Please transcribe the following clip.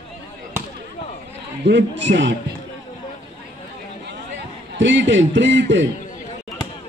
Good shot. 3-10, 3-10.